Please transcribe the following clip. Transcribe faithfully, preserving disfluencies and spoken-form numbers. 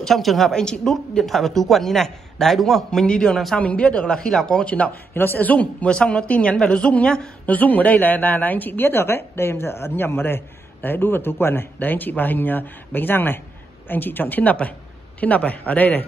Trong trường hợp anh chị đút điện thoại vào túi quần như này, đấy đúng không? Mình đi đường làm sao mình biết được là khi nào có chuyển động thì nó sẽ rung, vừa xong nó tin nhắn về nó rung nhá. Nó rung ở đây là là, là anh chị biết được đấy. Đây em sẽ ấn nhầm vào đây. Đấy, đút vào túi quần này. Đấy, anh chị vào hình bánh răng này, anh chị chọn thiết lập này, thiết lập này, ở đây này.